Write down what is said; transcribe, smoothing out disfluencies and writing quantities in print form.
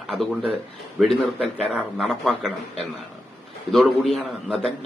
അതുകൊണ്ട് വെടിനിർത്തൽ കരാർ നടപ്പാക്കണം എന്നാണ്. ഇതോടുകൂടിയാണ്.